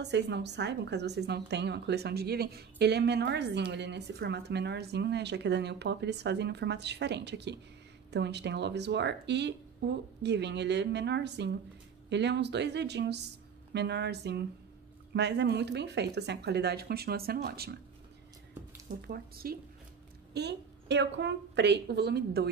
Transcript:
Vocês não saibam, caso vocês não tenham a coleção de Given, ele é menorzinho, ele é nesse formato menorzinho, né? Já que é da New Pop, eles fazem no formato diferente aqui. Então, a gente tem o Love is War e o Given, ele é menorzinho. Ele é uns dois dedinhos menorzinho, mas é muito bem feito, assim, a qualidade continua sendo ótima. Vou pôr aqui. E eu comprei o volume 2.